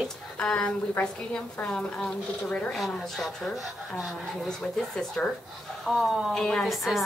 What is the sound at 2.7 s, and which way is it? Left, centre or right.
Speech, centre.